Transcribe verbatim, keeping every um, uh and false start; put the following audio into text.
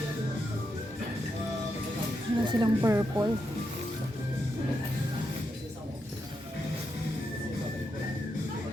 Meron silang purple.